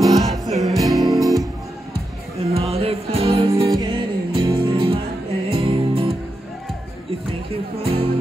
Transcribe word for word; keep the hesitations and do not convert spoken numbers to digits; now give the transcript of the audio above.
My parade, and all their clothes are getting used in my name. You think you're broke?